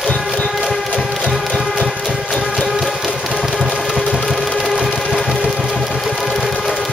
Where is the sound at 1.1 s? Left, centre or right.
Centre.